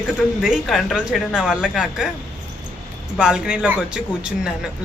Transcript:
ఎక్కుతుంది, కంట్రోల్ చేయడం నా వల్ల కాక బాల్కనీలోకి వచ్చి కూర్చున్నాను.